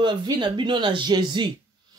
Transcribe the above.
Vie na bino na Jésus.